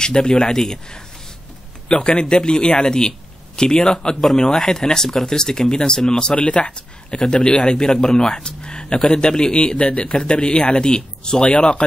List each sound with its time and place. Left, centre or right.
0.0 s speech: left
0.4 s speech: centre
1.9 s speech: left
6.3 s speech: left
7.7 s speech: centre